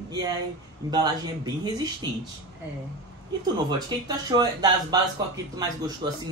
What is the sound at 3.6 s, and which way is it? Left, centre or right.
A man's voice, centre.